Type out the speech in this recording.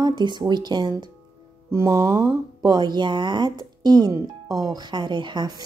This weekend. ما باید این آخر هفته.